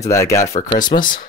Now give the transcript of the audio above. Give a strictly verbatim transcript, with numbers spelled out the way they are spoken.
That I got for Christmas.